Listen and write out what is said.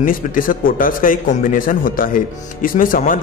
19% potash का एक combination होता है। इसमें समान।